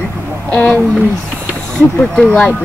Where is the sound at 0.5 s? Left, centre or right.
Centre.